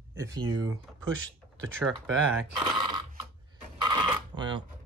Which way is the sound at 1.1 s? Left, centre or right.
Right.